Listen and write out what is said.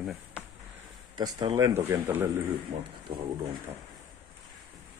Tästä on lentokentälle lyhyt matka tuohon Udon Thaniin.